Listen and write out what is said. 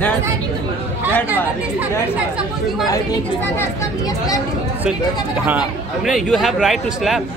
That suppose you are sitting, son has come, he has slapped you. So, you have right to slap.